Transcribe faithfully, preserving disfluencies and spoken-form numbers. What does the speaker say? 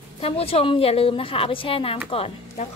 ท่านผู้ชมอย่าลืมนะคะ เอาไปแช่น้ำก่อนแล้ว